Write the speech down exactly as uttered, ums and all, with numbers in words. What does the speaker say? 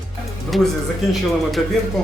Друзі, закінчили ми кабінку.